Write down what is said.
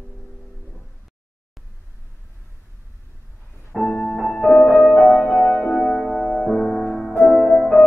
(no speech)